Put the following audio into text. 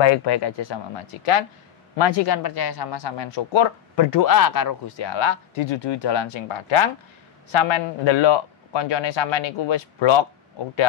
Baik-baik aja sama majikan. Majikan percaya sama sampean, syukur, berdoa karo Gusti Allah, diduduhi dalan sing padang. Sampean ndelok koncone sampean iku wis blok, udah.